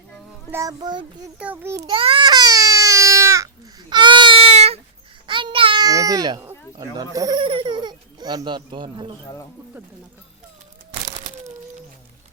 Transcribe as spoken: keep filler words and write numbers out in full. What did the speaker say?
দিলা আর ধর তো, আর ধর তো, আর ধর।